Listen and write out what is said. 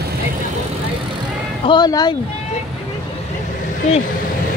Oh, live. Okay.